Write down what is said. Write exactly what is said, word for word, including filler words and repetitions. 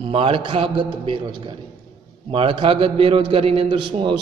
માળખાગત બેરોજગારી. માળખાગત બેરોજગારીની અંદર શું આવશે?